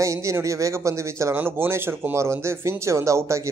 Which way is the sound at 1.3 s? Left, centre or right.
Right.